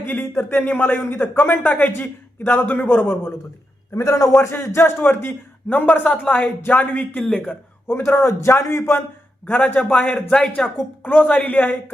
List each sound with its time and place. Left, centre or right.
0.0 s speech: left
3.9 s speech: left; by 7.5 s centre
7.9 s a man's voice: left